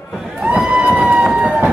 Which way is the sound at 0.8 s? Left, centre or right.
Right.